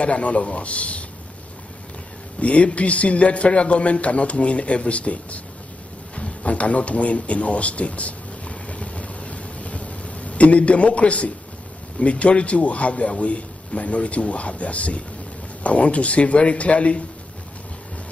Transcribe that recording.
Than all of us. The APC-led federal government cannot win every state and cannot win in all states. In a democracy, majority will have their way, minority will have their say. I want to say very clearly.